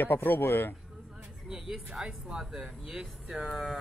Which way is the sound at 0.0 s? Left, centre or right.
Left.